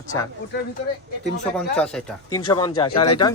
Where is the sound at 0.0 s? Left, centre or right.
Centre.